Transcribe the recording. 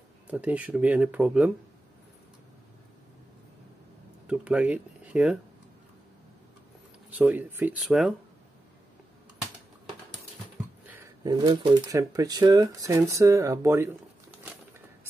I think shouldn't be any problem to plug it here, so it fits well. And then for the temperature sensor, I bought it.